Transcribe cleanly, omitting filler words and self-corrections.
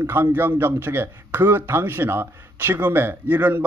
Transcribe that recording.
강경정책에 그 당시나 지금의 이른바